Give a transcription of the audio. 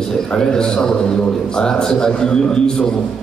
I know there's someone in the audience. I used all.